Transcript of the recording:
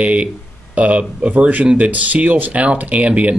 A version that seals out ambient